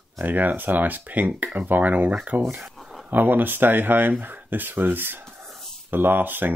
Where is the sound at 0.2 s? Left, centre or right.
Right.